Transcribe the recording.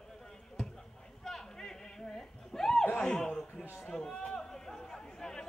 Dai, oro Cristo.